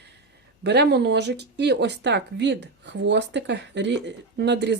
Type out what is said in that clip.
Беремо ножик і ось так від хвостика надрізаємо.